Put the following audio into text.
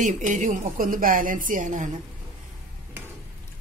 എരിവും ഒക്കെ ഒന്ന് ബാലൻസ് ചെയ്യാനാണ്.